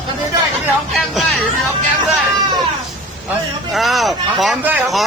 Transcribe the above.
มีด้วยมีหอมแก้มด้วยมีหอมแก้มด้วย อ้าวหอมหอ